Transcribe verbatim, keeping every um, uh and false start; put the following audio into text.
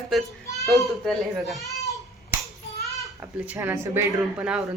जास्तच कौतुक चाललंय बघा. आपलं छान असं बेडरूम पण आवरून.